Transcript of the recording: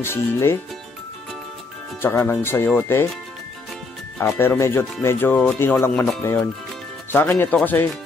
Sili at saka ng sayote. Pero medyo tinolang manok na yon. Sa akin ito kasi.